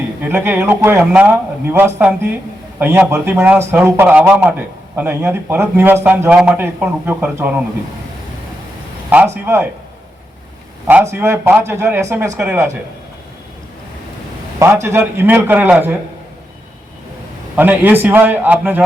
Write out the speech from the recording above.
એટલે કે એ લોકોએ એમના નિવાસસ્થાનથી અહીંયા ભરતી મેળાના સ્થળ ઉપર આવવા માટે અને અહીંયાથી પરત નિવાસસ્થાન જવા માટે એક પણ રૂપિયો ખર્ચવાનો નથી. આ સિવાય 5000 SMS કરેલા છે, 5000 ઈમેલ કરેલા છે અને એ સિવાય આપને.